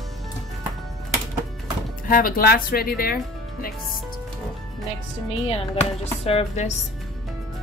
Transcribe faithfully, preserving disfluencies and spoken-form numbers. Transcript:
I have a glass ready there next next to me, and I'm gonna just serve this.